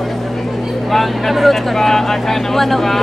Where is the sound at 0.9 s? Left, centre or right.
Centre.